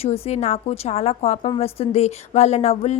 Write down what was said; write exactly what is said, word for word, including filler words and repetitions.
చూసి నాకు చాలా కోపం వస్తుంది. వాళ్ళ నవ్వులు.